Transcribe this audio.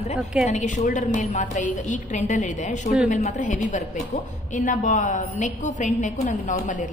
ನನಗೆ ಶೋಲ್ಡರ್ ಮೇಲೆ ಮಾತ್ರ, ಈಗ ಟ್ರೆಂಡ್ ಅಲ್ಲಿ ಇದೆ, ಶೋಲ್ಡರ್ ಮೇಲೆ ಮಾತ್ರ ಹೆವಿ ವರ್ಕ್ ಬೇಕು. ಇನ್ನ ನೆಕ್ಕು, ಫ್ರಂಟ್ ನೆಕ್ಕು ನಂಗೆ ನಾರ್ಮಲ್ ಇರಲಿ.